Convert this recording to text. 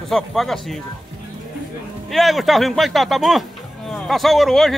Só paga 5. E aí, Gustavo, como é que tá? Tá bom? Tá só ouro hoje?